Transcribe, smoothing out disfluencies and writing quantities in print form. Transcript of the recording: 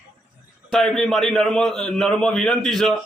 સાહેબની મારી નર્મ નર્મ વિનંતી છે.